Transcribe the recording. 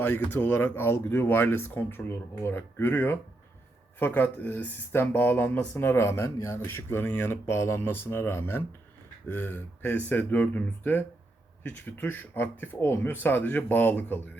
Aygıtı olarak algılıyor, wireless controller olarak görüyor. Fakat sistem bağlanmasına rağmen, yani ışıkların yanıp bağlanmasına rağmen PS4'ümüzde hiçbir tuş aktif olmuyor. Sadece bağlı kalıyor.